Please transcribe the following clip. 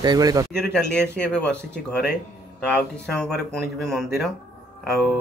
ତ ଏଇଭଳି କଥାରୁ ଚାଲି ଆସି ଏବେ ବସିଛି ଘରେ। ତ ଆଉ କିଛି ସମୟ ପରେ ପୁଣି ଯିବି ମନ୍ଦିର। ଆଉ।